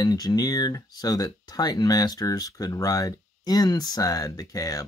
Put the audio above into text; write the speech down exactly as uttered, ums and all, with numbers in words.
Engineered so that Titan Masters could ride inside the cab.